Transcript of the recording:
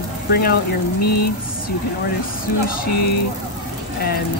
Bring out your meats, you can order sushi and